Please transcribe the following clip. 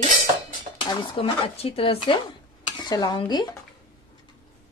अब इसको मैं अच्छी तरह से चलाऊंगी।